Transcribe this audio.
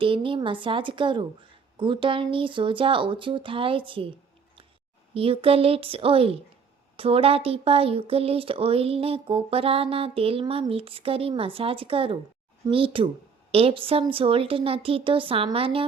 તેને મસાજ કરો. ઘૂંટણની સોજા ઓછું થાય છે. યુકેલિપ્ટસ ઓઇલ. થોડા ટીપા યુકેલિપ્ટસ ઓઇલને કોપરાના તેલમાં મિક્સ કરી મસાજ કરો. મીઠું. એપ્સમ સોલ્ટ નથી તો સામાન્ય.